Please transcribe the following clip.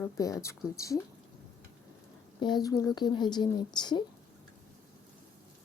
পেঁয়াজ কুচি। পেঁয়াজগুলোকে ভেজে নিচ্ছি।